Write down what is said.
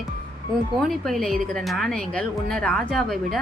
உன் கோணிப்பையில் இருக்கிற நாணயங்கள் உன்னை ராஜாவை விட